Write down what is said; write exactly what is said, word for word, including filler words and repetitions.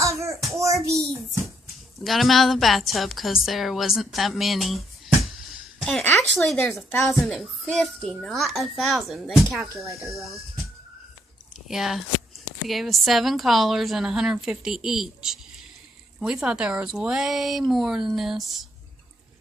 Other Orbeez. We got them out of the bathtub because there wasn't that many. And actually, there's a thousand and fifty, not a thousand. They calculated wrong. Yeah. They gave us seven collars and a hundred fifty each. We thought there was way more than this.